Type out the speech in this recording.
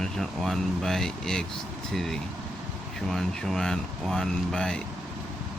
One by x three সমান সমান one by.